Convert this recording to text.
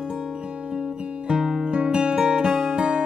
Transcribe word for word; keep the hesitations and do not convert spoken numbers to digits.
(no speech)